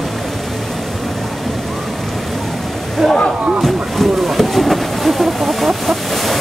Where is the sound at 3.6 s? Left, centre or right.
Centre.